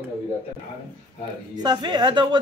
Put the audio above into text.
صافي هذا هو.